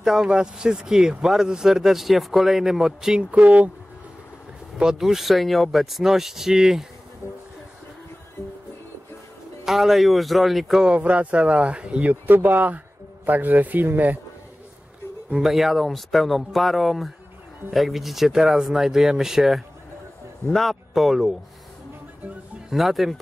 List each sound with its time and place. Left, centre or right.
0.0 s speech: centre
4.7 s speech: centre
9.7 s speech: centre
10.9 s speech: centre
15.4 s speech: centre
22.7 s speech: centre